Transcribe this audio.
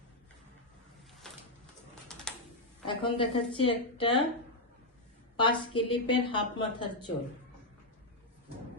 এখন দেখাচ্ছি একটা 5 ক্লিপের হাফ মাথার চুল।